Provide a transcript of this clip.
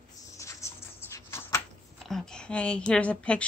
Okay, here's a picture.